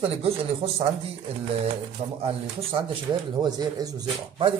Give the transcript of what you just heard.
للجزء اللي يخص عندي يا شباب اللي هو there is و there are. بعد.